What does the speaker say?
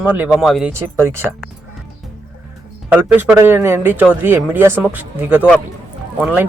લેવામાં આવી રહી છે પરીક્ષા. અલ્પેશ પટેલ અને એનડી ચૌધરીએ મીડિયા સમક્ષ વિગતો આપી. ઓનલાઈન.